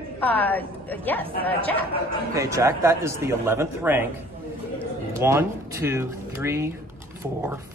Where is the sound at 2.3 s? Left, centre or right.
Centre.